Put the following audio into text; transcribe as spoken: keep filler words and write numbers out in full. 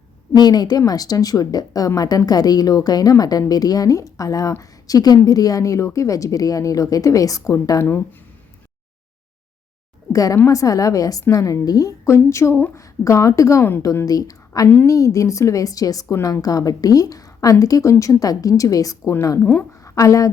నేనైతే must and should mutton కర్రీలోకైనా mutton biryani, అలా chicken బిర్యానీలోకి, వెజ్ బిర్యానీలోకి అయితే వేసుకుంటాను. గరం మసాలా వేస్తున్నానండి. కొంచెం ఘాటుగా ఉంటుంది, అన్ని దినుసులు వేసి చేసుకున్నాం కాబట్టి అందుకే కొంచెం తగ్గించి వేసుకున్నాను. అలా.